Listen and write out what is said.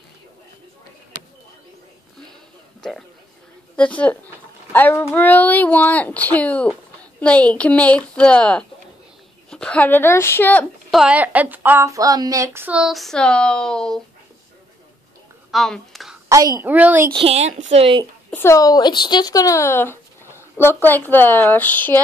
There. This is, I really want to, like, make the Predator ship, but it's off a Mixel, so I really can't, so it's just gonna look like the ship.